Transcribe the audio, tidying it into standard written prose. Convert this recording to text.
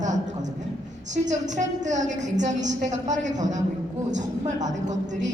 와닿거든요. 실제로 트렌드하게 굉장히 시대가 빠르게 변하고 있고 정말 많은 것들이.